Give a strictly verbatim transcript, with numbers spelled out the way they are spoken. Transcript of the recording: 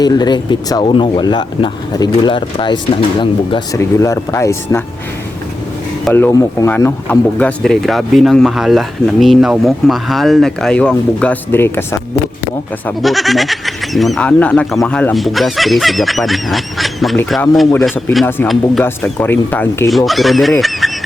Dire pizza uno wala na, regular price na ang ilang bugas, regular price na. Palo mo kung ano ang bugas dire, grabe nang mahala, naminaw mo, mahal na kayo ang bugas dire, kasabot mo, kasabot mo. Ingon ana na kamahal ang bugas dire sa Japan, ha. Maglikramo mo da sa Pinas nga ang bugas tag kwarenta ang kilo, pero dire.